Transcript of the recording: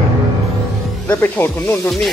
แล้วไปโทษคนนู่นคนนี่